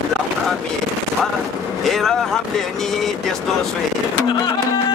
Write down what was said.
लाउन मिल्छ, हेर हामीले नि त्यस्तो स्वेटर।